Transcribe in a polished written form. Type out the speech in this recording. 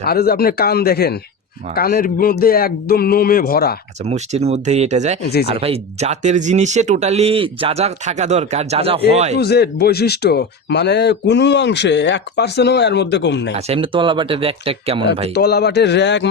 আর যে আপনি কান দেখেন, কানের মধ্যে একদম নোমে ভরা। আচ্ছা, মুষ্টির মধ্যেই এটা যায়। জি। আর ভাই জাতের জিনিসে টোটালি যা যা থাকা দরকার, যা যা হয় A to Z বৈশিষ্ট্য, মানে কোনো অংশে 1%ও এর মধ্যে কম নাই। আচ্ছা, এমনি তলাবাটের র্যাকটা কেমন ভাই? তলাবাটের র্যাক।